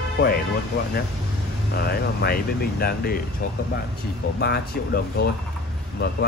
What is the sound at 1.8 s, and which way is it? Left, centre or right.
Speech, left.